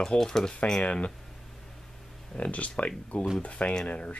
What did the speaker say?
A hole for the fan and just like glue the fan in or